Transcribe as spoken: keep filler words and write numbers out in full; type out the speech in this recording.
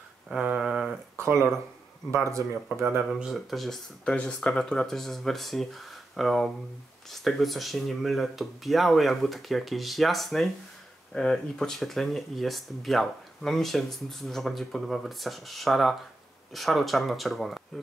E, kolor bardzo mi odpowiada, wiem, że też jest, też jest klawiatura, też jest w wersji, z tego co się nie mylę, to białej albo takiej jakiejś jasnej i podświetlenie jest białe. No mi się dużo bardziej podoba wersja szara, szaro-czarno-czerwona.